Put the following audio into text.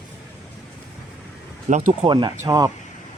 แล้วทุกคนน่ะชอบ